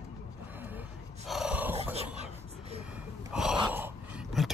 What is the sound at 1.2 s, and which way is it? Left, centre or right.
Dog, centre.